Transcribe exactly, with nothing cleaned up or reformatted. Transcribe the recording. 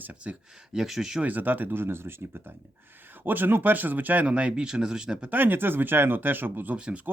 В цих "якщо що" і задати дуже незручні питання. Отже, ну, перше, звичайно, найбільше незручне питання — це, звичайно, те, що зовсім скоро.